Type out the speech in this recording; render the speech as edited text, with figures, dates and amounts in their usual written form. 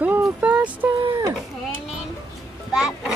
Go faster! Turning back.